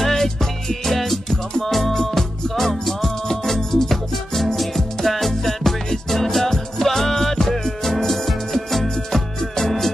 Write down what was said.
And come on, come on. Give thanks and praise to the Father.